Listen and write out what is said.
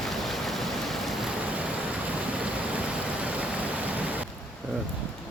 Evet.